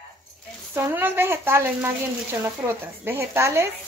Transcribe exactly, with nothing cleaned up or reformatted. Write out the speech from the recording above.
Son unos vegetales, más bien dicho, no frutas. Vegetales.